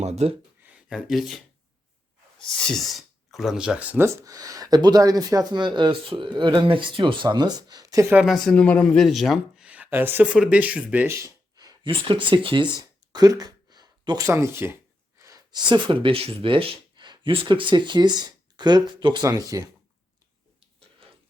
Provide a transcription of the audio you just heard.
Olmadı. Yani ilk siz kullanacaksınız. Bu dairenin fiyatını öğrenmek istiyorsanız tekrar ben size numaramı vereceğim. 0505 148 40 92 0505 148 40 92.